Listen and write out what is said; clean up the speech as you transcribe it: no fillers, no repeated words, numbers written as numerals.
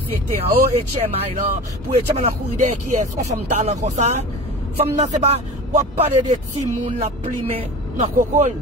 Sosyete an, oh HMI lan, pou HMI lan kouri dèyè kiyès, on fanm talan konsa. Fanm nan se pa, w ap pale de timoun l ap plimen nan koko l.